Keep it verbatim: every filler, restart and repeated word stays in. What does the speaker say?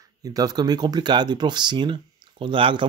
Então fica meio complicado ir pra oficina quando a água tá